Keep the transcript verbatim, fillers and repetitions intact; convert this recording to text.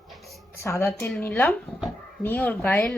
সাদা তেল নিলাম, নিয়ে ওর গায়ে।